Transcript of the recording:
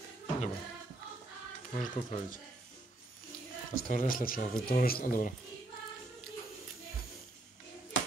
Dobra. Możesz pokroić. A z tą resztą trzeba, tą resztę, a dobra.